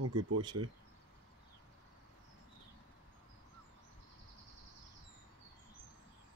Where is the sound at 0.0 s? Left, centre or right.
Right.